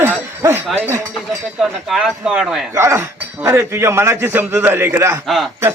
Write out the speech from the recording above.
काळी कोंबडी सफेद कवाड, काळाच कवाड होया. काळा? अरे, तुझ्या मनाची समजूत झाली का? हा.